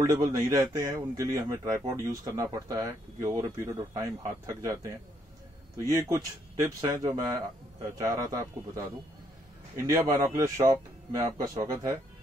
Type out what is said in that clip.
होल्डेबल नहीं रहते हैं, उनके लिए हमें ट्राइपॉड यूज करना पड़ता है क्योंकि over a period of time हाथ थक जाते हैं। तो ये कुछ टिप्स हैं जो मैं चाह रहा था आपको बता दूं। India binocular shop में आपका स्वागत है।